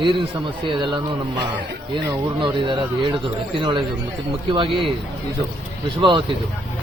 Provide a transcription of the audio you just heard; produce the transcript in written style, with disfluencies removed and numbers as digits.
ನೀರಿನ ಸಮಸ್ಯೆ ಅದೆಲ್ಲನೂ ನಮ್ಮ ಏನು ಊರಿನವರು ಇದ್ದಾರೆ, ಅದು ಹೇಳಿದ್ರು. ಎತ್ತಿನೊಳಗೆ ಮುಖ್ಯವಾಗಿ ಇದು ವೃಷಭಾವತಿದು.